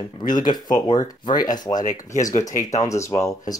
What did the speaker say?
Really good footwork, very athletic. He has good takedowns as well. His